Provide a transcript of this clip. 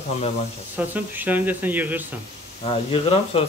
Tamerlan kəsir. Saçın tüklərini deyəsən yığırsan. Hə, yığıram, sonra.